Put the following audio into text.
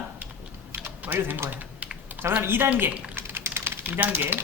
완료된 거예요. 자, 그 다음에 2단계. 2단계.